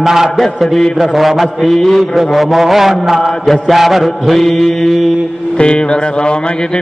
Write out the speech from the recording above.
नाद्यस्य तीव्रसोमस्तीव्रसोमोऽन्नाद्यस्यावरुद्धि। तीव्रसोम इति।